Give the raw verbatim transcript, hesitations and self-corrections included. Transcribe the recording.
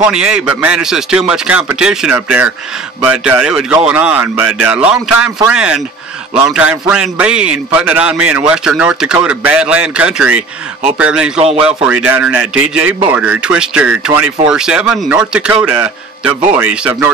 twenty-eight, but man, it's just too much competition up there. But uh, it was going on. But uh, longtime friend, longtime friend Bean putting it on me in western North Dakota Badland country. Hope everything's going well for you down there in that T J border. Twister twenty-four seven, North Dakota, the voice of North.